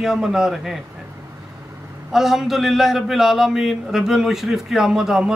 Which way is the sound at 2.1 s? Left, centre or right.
Centre.